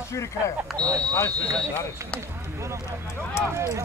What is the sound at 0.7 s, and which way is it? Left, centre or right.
Speech, right.